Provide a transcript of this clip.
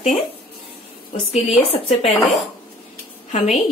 हैं। उसके लिए सबसे पहले हमें।